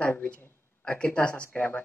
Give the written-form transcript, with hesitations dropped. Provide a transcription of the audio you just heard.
Views है और कितना सब्सक्राइबर।